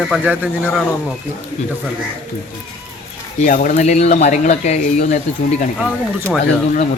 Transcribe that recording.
പഞ്ചായത്ത് എഞ്ചിനീയറാണ് വന്ന് നോക്കി നൽകുന്നത്. ഈ അപകട നിലയിലുള്ള മരങ്ങളൊക്കെ അയ്യോ നേരത്തെ ചൂണ്ടിക്കാണിക്കാം. അതൊക്കെ മുറിച്ച് മാറ്റി. അതെന്തുകൊണ്ടാണ്?